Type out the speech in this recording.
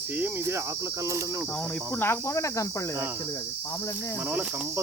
Same ఇదే ఆకుల కళ్ళలోనే ఉంటుంది. అవును, ఇప్పుడు నాకు పామే నాకు కనపడలేదు యాక్చువల్గా. అది పాములన్నీ మన వల్ల.